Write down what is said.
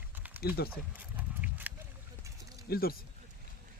ಇಲ್ಲಿ ತೋರಿಸಿ, ಇಲ್ಲಿ ತೋರಿಸಿ.